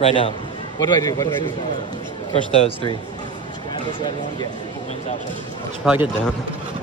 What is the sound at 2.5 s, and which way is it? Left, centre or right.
Speech, left.